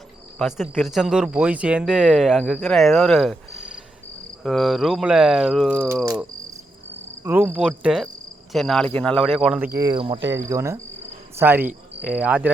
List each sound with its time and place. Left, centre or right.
0.3 s speech: centre
7.3 s speech: centre
9.7 s speech: centre